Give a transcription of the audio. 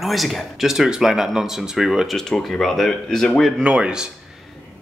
Noise again. Just to explain that nonsense we were just talking about, there is a weird noise.